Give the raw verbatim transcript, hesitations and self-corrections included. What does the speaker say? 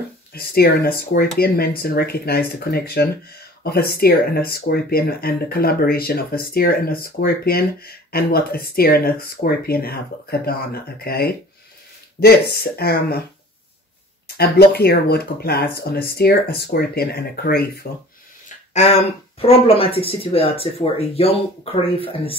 A stier and a scorpion. Mensen recognize the connection of a stier and a scorpion and the collaboration of a stier and a scorpion and what a stier and a scorpion have gedaan, okay? This, um, a blokkeer wordt geplaatst on a stier, a scorpion and a kreeft. Um, problematic situatie voor een young kreeft and a.